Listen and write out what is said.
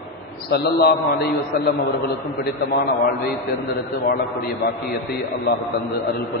ஸல்லல்லாஹு அலைஹி வஸல்லம் அவர்களுக்கும் பிடித்தமான வாழ்வை தேர்ந்தெடுத்து வாழக்கூடிய பாக்கியத்தை அல்லாஹ் தந்து அருள்.